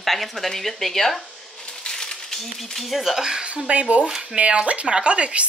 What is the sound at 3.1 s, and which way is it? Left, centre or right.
Speech, right.